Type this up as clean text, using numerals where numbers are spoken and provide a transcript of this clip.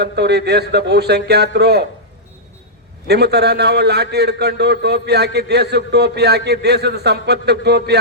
ಈ ದೇಶದ ಬಹುಸಂಖ್ಯಾತರು. ನಿಮ್ಮ ತರ ನಾವು ಲಾಠಿ ಹಿಡ್ಕೊಂಡು ಟೋಪಿ ಹಾಕಿ, ದೇಶಕ್ಕೆ ಟೋಪಿ ಹಾಕಿ, ದೇಶದ ಸಂಪತ್ತಿಗೆ ಟೋಪಿ.